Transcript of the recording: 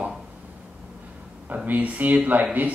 But we see it like this.